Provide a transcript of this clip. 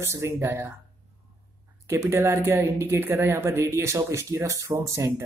Ring dia. Capital R क्या indicate कर रहा है यहाँ पर? Radius of stirrups from centre.